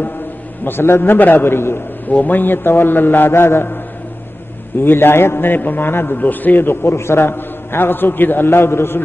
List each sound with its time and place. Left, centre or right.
0.7 s a man's voice: left
2.1 s a man's voice: left
4.8 s a man's voice: left